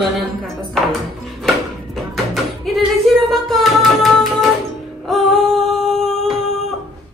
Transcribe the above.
Ke atas kali ya. Ini Dede Cira makan. Oh.